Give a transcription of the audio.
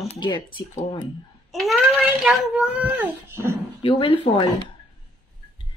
Get sipon. No, I don't want. You will fall.